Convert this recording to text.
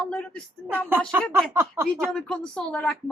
Üstünden başka bir videonun konusu olarak mı?